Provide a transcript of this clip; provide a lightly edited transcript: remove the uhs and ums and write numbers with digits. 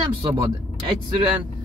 Nem szabad. Egyszerűen.